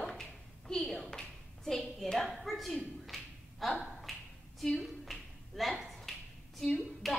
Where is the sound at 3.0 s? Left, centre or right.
Centre.